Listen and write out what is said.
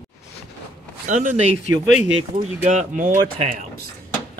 Underneath your vehicle, you got more tabs.